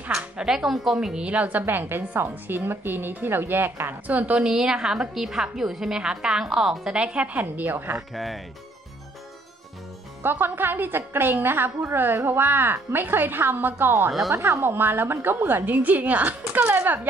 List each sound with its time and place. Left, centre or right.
0.4 s a woman's voice: centre; by 3.9 s right
4.1 s a woman's voice: right
4.4 s a woman's voice: centre
7.0 s a woman's voice: centre
8.1 s speech: centre
10.2 s a woman's voice: right
14.3 s speech: right
14.6 s a woman's voice: right